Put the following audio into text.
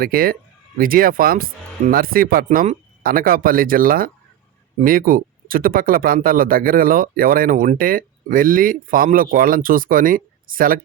విజయ forms, Narsipatnam, Anakapalli జిల్లా. మీకు చుట్టుపక్కల ప్రాంతాల్లో దగ్గరలో ఎవరైనా ఉంటే వెళ్ళి ఫామ్లో కోళ్ళను చూసుకొని సెలెక్ట్.